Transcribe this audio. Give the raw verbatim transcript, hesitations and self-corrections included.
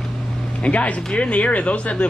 And guys, if you're in the area, those that live